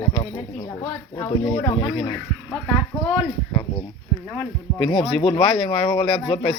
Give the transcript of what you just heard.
ครับผม เป็นจังซี่ล่ะ ครับผม โอ้ ตัวใหญ่ ตัวใหญ่พี่น้อง บ่กัดคน ครับผม นอน เป็นฮูปสิวุ่นวายจักหน่อย เพราะว่าแล่นสวนไป